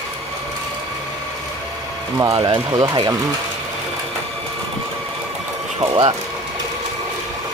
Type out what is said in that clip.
咁啊，兩套都係咁嘈啦。